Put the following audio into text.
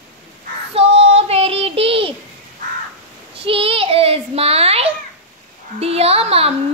So very deep. She is my dear mummy.